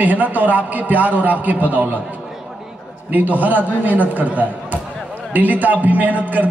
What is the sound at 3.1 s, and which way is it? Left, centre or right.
A man's voice, right.